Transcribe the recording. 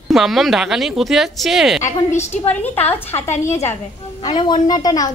মাম্মাম ঢাকা নিয়ে কোথায় যাচ্ছে? এখন বৃষ্টি পড়েনি, তাও ছাতা নিয়ে যাবে। আমি ওড়নাটা নাও।